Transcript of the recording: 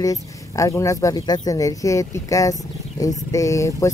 Algunas barritas energéticas, pues.